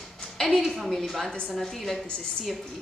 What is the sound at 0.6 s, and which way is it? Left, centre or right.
A woman's voice, centre.